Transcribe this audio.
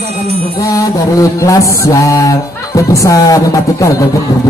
Akan membuka dari kelas yang bisa mematikan ataupun.